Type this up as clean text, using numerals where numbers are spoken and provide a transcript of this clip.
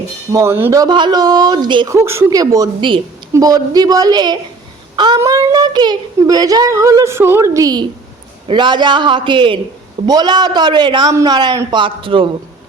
মন্দ ভালো দেখুক সুখে বদ্যি। বদ্যি বলে, আমার নাকে বেজায় হলো সর্দি। রাজা হাঁকেন, বোলাও তবে রামনারায়ণ পাত্র।